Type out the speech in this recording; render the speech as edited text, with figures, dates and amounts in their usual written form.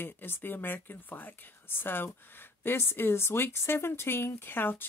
Is the American flag. So this is week 17 Couch.